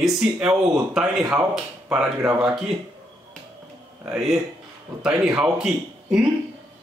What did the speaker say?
Esse é o Tinyhawk, parar de gravar aqui. Aí, o Tinyhawk 1.